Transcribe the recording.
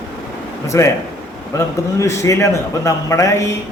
മനസ്സിലായോ? അപ്പോൾ നമുക്കൊന്നും വിഷയമില്ലാന്ന്. അപ്പം നമ്മുടെ ഈ